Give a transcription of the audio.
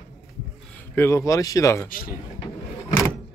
Передок lari ishlaydi axir. Ishlaydi.